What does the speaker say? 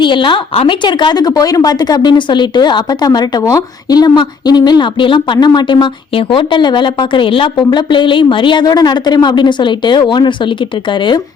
எல்லாம் அமைச்சர் காதுக்கு போயிரும் பாத்துக்க அப்படின்னு சொல்லிட்டு அப்பத்தா மிரட்டவும், இல்லம்மா இனிமேல் நான் அப்படியெல்லாம் பண்ண மாட்டேமா, என் ஹோட்டல்ல வேலை பார்க்குற எல்லா பொம்பளை பிள்ளைகளையும் மரியாதையோட நடத்துறேமா அப்படின்னு சொல்லிட்டு ஓனர் சொல்லிக்கிட்டு இருக்காரு.